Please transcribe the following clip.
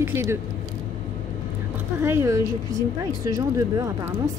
Les deux. Alors pareil, je cuisine pas avec ce genre de beurre. Apparemment,